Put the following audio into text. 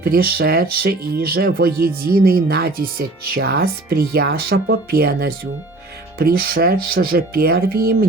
Пришедше иже во единый надесять час, прияша по пеназю. Пришедше же первии.